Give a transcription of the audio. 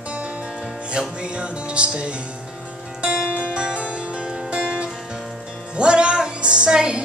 Help me understand. What are you saying?